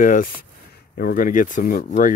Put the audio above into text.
This, and we're going to get some regular.